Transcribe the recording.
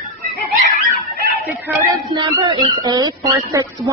Dakota's number is A461.